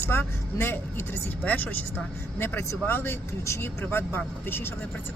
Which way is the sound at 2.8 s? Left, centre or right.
Left.